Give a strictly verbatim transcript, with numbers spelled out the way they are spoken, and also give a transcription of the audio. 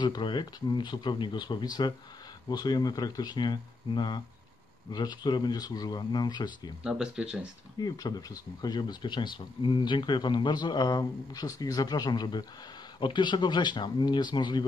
Projekt Cukrowni Gosławice. Głosujemy praktycznie na rzecz, która będzie służyła nam wszystkim. Na bezpieczeństwo. I przede wszystkim chodzi o bezpieczeństwo. Dziękuję panu bardzo, a wszystkich zapraszam, żeby od pierwszego września jest możliwość.